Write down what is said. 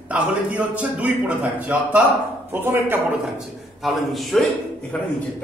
তাহলে কি হচ্ছে? 2 পড়ে থাকছে, অর্থাৎ প্রথমেরটা পড়ে থাকছে, তাহলে নিশ্চয়ই এখানে নিচেরটা।